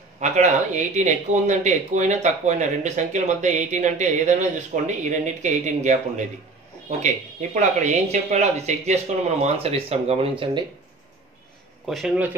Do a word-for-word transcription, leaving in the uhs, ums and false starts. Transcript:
అక్కడ ఎయిటీన్ ఎక్కువ ఉందంటే ఎక్కువైనా తక్కువైనా రెండు సంఖ్యల మధ్య ఎయిటీన్ అంటే ఏదైనా చూసుకోండి, ఈ రెండింటికి ఎయిటీన్ గ్యాప్ ఉండేది. ఓకే, ఇప్పుడు అక్కడ ఏం చెప్పాడో అది చెక్ చేసుకొని మనం ఆన్సర్ ఇస్తాం. గమనించండి క్వశ్చన్లో.